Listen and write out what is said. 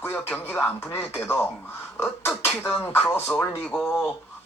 고요. 경기가 안 풀릴 때도 어떻게든 크로스 올리고.